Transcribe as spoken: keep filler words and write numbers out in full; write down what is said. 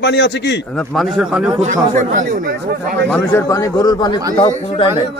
পানি আছে কি? না, মানুষের পানিও খুব সংকট। মানুষের পানি, গরুর পানি কোথাও কোনোটাই নেই।